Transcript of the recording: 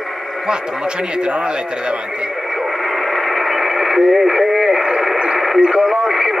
4, non c'è niente, non ho lettere davanti. Sì, mi conosci.